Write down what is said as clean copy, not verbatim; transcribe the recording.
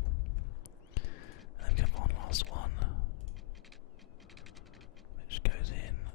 And then we have one last one, which goes in.